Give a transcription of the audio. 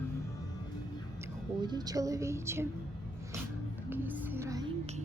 Худі чоловічі. Такий сіренький.